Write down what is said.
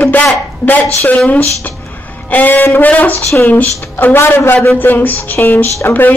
That changed. And what else changed? A lot of other things changed. I'm pretty